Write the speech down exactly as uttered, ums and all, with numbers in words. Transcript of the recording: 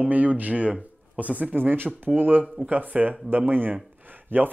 Meio-dia. Você simplesmente pula o café da manhã. E ao